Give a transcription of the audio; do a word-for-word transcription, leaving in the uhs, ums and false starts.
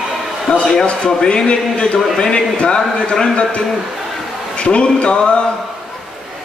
Das erst vor wenigen, wenigen Tagen gegründeten Strudengauer.